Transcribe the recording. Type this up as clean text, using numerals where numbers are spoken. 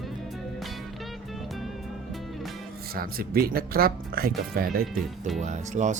30 วินะครับ ให้กาแฟได้ตื่นตัวรอ